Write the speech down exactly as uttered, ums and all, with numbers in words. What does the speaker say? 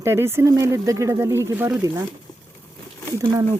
ಟೆರೇಸಿನ ಮೇಲಿದ್ದ ಗಿಡದಲ್ಲಿ ಹೀಗೆ ಬರುವುದಿಲ್ಲ. ಇದು ನಾನು.